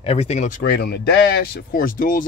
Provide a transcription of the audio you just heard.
Everything looks great on the dash. Of course, dual